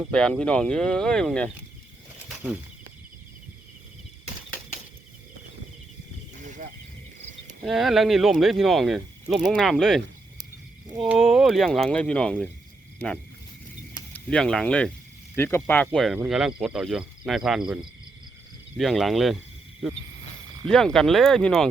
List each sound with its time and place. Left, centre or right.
0.1 s speech: centre
6.4 s a sound: right
7.6 s speech: centre
11.0 s speech: centre
14.1 s speech: centre
18.8 s speech: centre